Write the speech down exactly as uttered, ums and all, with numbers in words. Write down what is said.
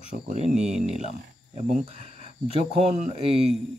করে নিয়ে নিলাম। এবং যখন এই